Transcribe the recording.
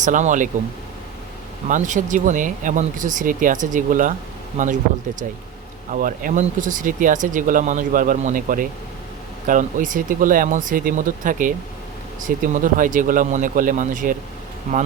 আসসালামু আলাইকুম। মানুষের জীবনে এমন কিছু স্মৃতি আছে যেগুলা মানুষ ভুলতে চায়, আবার এমন কিছু স্মৃতি আছে যেগুলো মানুষ বারবার মনে করে। কারণ ওই স্মৃতিগুলো এমন স্মৃতিমধুর থাকে, স্মৃতিমধুর হয় যেগুলো মনে করলে মানুষের।